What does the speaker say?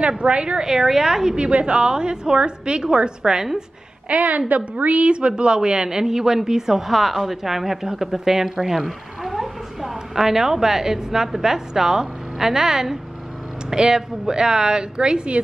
In a brighter area, he'd be with all his big horse friends, and the breeze would blow in and he wouldn't be so hot all the time. I have to hook up the fan for him. I like the stall. I know, but it's not the best stall. And then if Gracie is